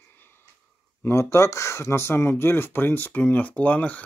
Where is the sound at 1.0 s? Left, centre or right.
Left.